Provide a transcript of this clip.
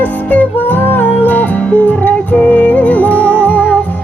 Співало і раділо.